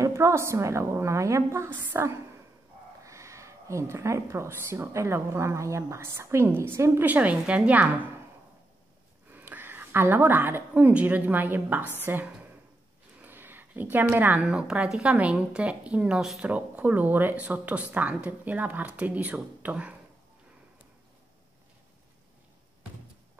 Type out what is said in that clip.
Nel prossimo e lavoro una maglia bassa, entro nel prossimo e lavoro una maglia bassa. Quindi semplicemente andiamo a lavorare un giro di maglie basse. Richiameranno praticamente il nostro colore sottostante, quindi la parte di sotto.